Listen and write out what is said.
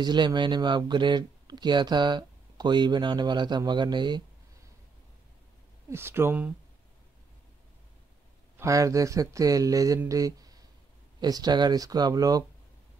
पिछले महीने में अपग्रेड किया था, कोई इवेंट आने वाला था मगर नहीं। स्टॉर्म फायर देख सकते हैं, लेजेंडरी स्ट्राइकर, इसको आप लोग।